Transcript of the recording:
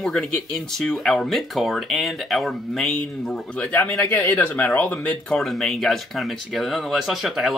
We're going to get into our mid-card and our main. I mean, I guess it doesn't matter. All the mid-card and main guys are kind of mixed together. Nonetheless, I'll shut the hell